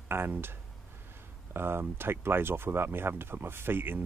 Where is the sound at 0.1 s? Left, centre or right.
Right.